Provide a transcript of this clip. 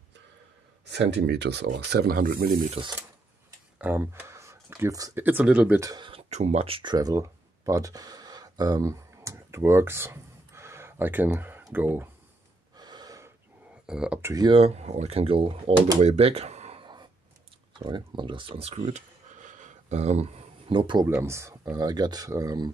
centimeters or 700 millimeters. It's a little bit too much travel, but it works. I can go up to here, or I can go all the way back. Sorry, I'll just unscrew it. No problems. I got